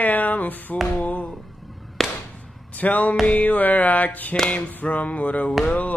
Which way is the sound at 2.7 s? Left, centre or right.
Left.